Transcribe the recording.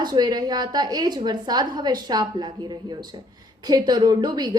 જોઈ રહ્યા હતા એ જ વરસાદ હવે શાપ લાગી રહ્યો છે. ખેતરો ડૂબી.